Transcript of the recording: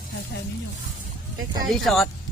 แถวๆนี้อยู่ ใกล้ๆ รีสอร์ท